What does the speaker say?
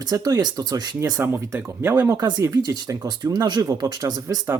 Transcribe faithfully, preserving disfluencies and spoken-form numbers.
To jest to coś niesamowitego. Miałem okazję widzieć ten kostium na żywo podczas wystawy.